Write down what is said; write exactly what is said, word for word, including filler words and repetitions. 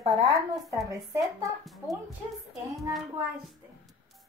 Preparar nuestra receta punches en alguaste.